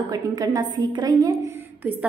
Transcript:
Cutting करना सीख रही हैं तो इस तरह।